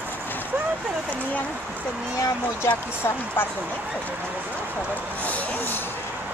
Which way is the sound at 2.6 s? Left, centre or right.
Left.